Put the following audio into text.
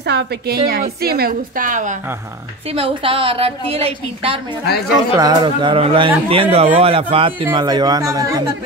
Estaba pequeña y sí me gustaba. Ajá. Sí me gustaba agarrar tila y pintarme. Sí, claro, claro. La entiendo a vos, a la Fátima, a la Joana, la entiendo.